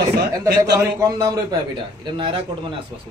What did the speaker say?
ଏନ୍ତା ଟାଇପର ଆହୁରି କମ୍ ଦାମରେ ପାଇବେ ଏଇଟା। ଏଇଟା ନାୟରା କଟ୍ ମାନେ ଆସବା ସବୁ।